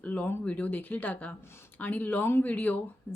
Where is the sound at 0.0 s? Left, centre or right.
Left.